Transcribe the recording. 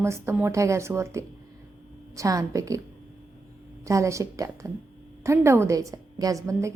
मस्त मोठ्या गॅसवरती छानपैकी झाल्या शिट्ट्या, थंड होऊ द्यायचं. गॅस बंद.